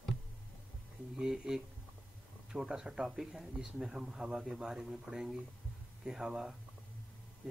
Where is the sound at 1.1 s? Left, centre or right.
Centre.